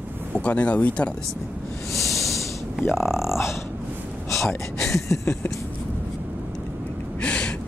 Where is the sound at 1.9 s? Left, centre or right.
Centre.